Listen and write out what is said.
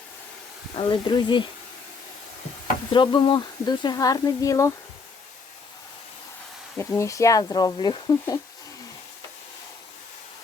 Але, друзі, зробимо дуже гарне діло. Вірніше, я зроблю.